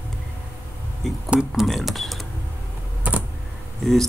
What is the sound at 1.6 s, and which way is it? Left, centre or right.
Speech, centre.